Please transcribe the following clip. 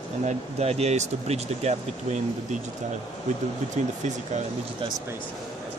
And the idea is to bridge the gap between the physical and digital space.